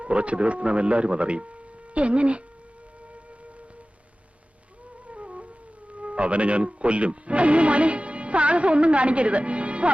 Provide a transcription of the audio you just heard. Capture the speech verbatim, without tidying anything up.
കുറച്ച് ദിവസത്തിനകം എല്ലാവരും അതറിയും. എങ്ങനെ? അവനെ ഞാൻ കൊല്ലും. അയ്യോ മോനെ, സാഹസം ഒന്നും കാണിക്കരുത്.